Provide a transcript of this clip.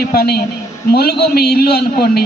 పని, ములుగు మీ ఇల్లు అనుకోండి.